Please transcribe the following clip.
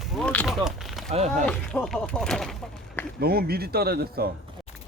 아니, 너무 미리 떨어졌어.